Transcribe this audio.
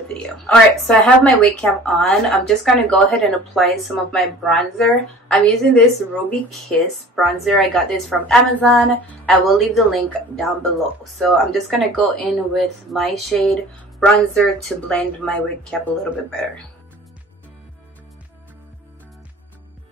Video. Alright, so I have my wig cap on. I'm just going to go ahead and apply some of my bronzer. I'm using this Ruby Kiss bronzer. I got this from Amazon. I will leave the link down below. So I'm just going to go in with my shade bronzer to blend my wig cap a little bit better.